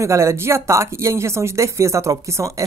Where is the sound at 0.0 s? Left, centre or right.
Right.